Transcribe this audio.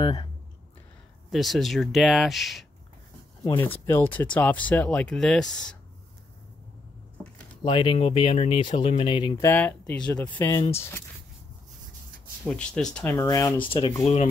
This is your dash. When it's built, it's offset like this. Lighting will be underneath illuminating that. These are the fins, which this time around, instead of gluing them